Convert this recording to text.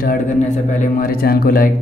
Start करने से पहले हमारे चैनल को लाइक।